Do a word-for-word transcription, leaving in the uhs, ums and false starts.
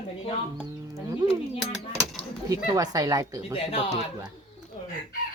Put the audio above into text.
แบบนี้เนาะ อันนี้มีแต่วิญญาณมาก พริกคือว่าใส่ลายเติบมันคือบ่เผ็ดว่ะ